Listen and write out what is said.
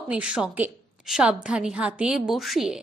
সঙ্গে সাবধানী হাতে বসিয়ে।